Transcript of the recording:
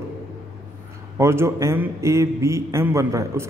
और जो MABM बन रहा है उसके।